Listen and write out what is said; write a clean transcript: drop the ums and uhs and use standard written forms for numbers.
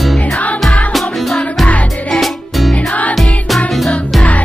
And all my homies gonna ride today. And all these mommies look fly.